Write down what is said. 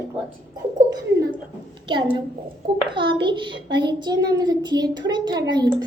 것 같아. 코코팝 맛밖에 안 나고 코코팝이 맛이 진하면서 뒤에 토레타랑 이.